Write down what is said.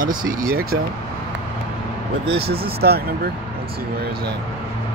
Odyssey EXL. But this is the stock number. Let's see, where is that?